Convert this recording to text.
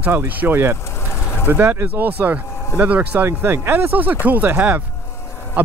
Entirely sure yet. But that is also another exciting thing. And it's also cool to have a